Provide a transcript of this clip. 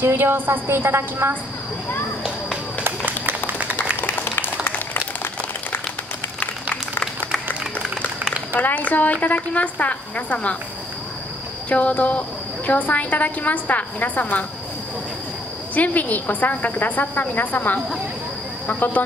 終了させていただきます。ご来場いただきました皆様、協賛いただきました皆様、準備にご参加くださった皆様、誠。